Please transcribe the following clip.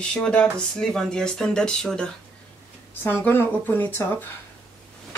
Shoulder, the sleeve, and the extended shoulder. So I'm going to open it up.